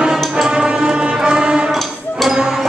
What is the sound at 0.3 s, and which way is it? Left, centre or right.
Music, centre.